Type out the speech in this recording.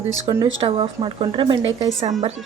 ಕುದಿಸ್ಕೊಂಡು stove off ಮಾಡಿಕೊಂಡ್ರೆ ಬೆಂಡೆಕಾಯಿ ಸಾಂಬಾರು.